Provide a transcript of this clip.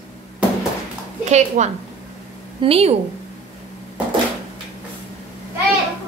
Kate 1. New.